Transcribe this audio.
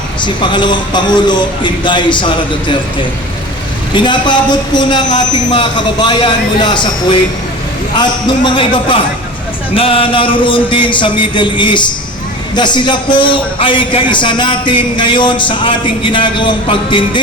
Si Pangalawang Pangulo Inday Sara Duterte. Pinapaabot po ng ating mga kababayan mula sa Kuwait at ng mga iba pa na naroon din sa Middle East na sila po ay kaisa natin ngayon sa ating ginagawang pagtindig.